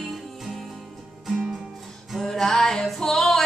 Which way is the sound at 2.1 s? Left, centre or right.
Centre.